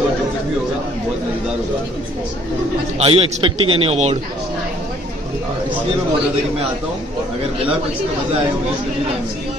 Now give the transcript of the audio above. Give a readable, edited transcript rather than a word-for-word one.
जो कुछ भी होगा बहुत मज़ेदार होगा। Are you expecting any award? इसलिए मैं बोल रहा था कि मैं आता हूँ, अगर मिला कुछ तो मज़ा आएगा मुझे इंटरव्यू देने में।